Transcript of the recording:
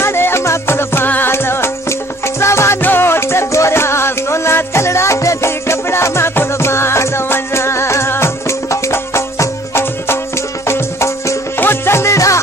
मा कुर्बान सवा नोट गोरा सोना चलड़ा ते भी कपड़ा मा कुर्बान वना। ओ चलड़ा।